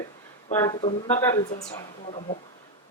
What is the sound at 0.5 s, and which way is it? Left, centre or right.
Speech, centre.